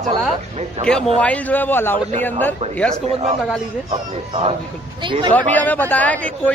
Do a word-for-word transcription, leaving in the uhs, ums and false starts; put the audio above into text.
चला कि मोबाइल जो है वो अलाउड नहीं है अंदर। यस कुमुद मैम लगा लीजिए। तो अभी हमें बताया कि कोई।